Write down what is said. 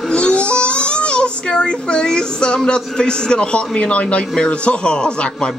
Whoa, scary face! That face is gonna haunt me in my nightmares. Oh, Zach, my